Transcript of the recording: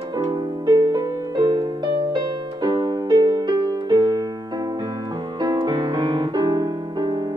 (no speech)